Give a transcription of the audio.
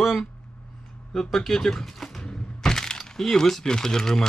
Этот пакетик и высыпем содержимое.